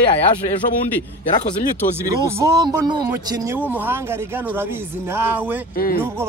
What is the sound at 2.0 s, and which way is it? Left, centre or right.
Speech, centre.